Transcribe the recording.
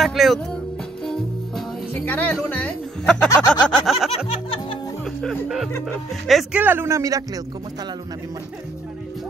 Cleut. Sin cara de luna, ¿eh? Es que la luna, mira, Cleut, cómo está la luna, bien bonita.